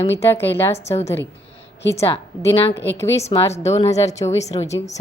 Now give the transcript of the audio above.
नमिता कैलास चौधरी हिचा दिनांक 21 मार्च 2024 रोजी.